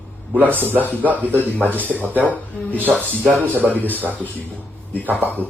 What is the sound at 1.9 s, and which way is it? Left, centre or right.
Speech, left.